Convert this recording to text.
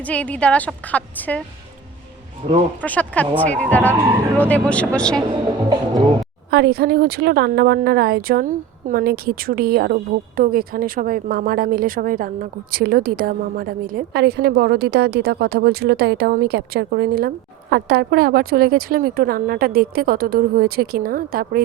যে এই দিদারা সব খাচ্ছে, প্রসাদ খাচ্ছে এই দিদারা রোদে বসে বসে। আর এখানে হচ্ছিল রান্নাবান্নার আয়োজন, মানে খিচুড়ি আরও ভোগ টোগ এখানে সবাই মামারা মিলে সবাই রান্না করছিল, দিদা মামারা মিলে। আর এখানে বড় দিদা দিদা কথা বলছিল, তাই এটাও আমি ক্যাপচার করে নিলাম। আর তারপরে আবার চলে গেছিলাম একটু রান্নাটা দেখতে কত দূর হয়েছে কিনা। তারপরে।